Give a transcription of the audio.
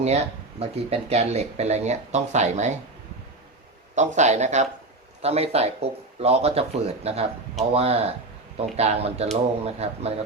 เนี้ยบางทีเป็นแกนเหล็กเป็นอะไรเงี้ยต้องใส่ไหม ต้องใส่นะครับ ถ้าไม่ใส่ปุ๊บล้อก็จะฝืดนะครับ เพราะว่าตรงกลางมันจะโล่งนะครับ มันก็